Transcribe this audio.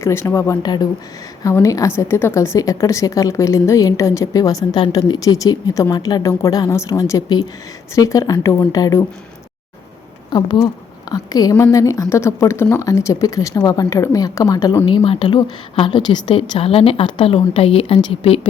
కృష్ణబాబు అంటాడు. అవని ఆ సత్యతో కలిసి ఎక్కడ షికార్లకు వెళ్ళిందో ఏంటో అని చెప్పి వసంత అంటుంది. చీచి, మీతో మాట్లాడడం కూడా అనవసరం అని చెప్పి శ్రీకర్ అంటూ ఉంటాడు. అబ్బో అక్క ఏమందని అంత తప్పుడుతున్నావు అని చెప్పి కృష్ణబాబు అంటాడు. మీ అక్క మాటలు నీ మాటలు ఆలోచిస్తే చాలానే అర్థాలు ఉంటాయి అని చెప్పి.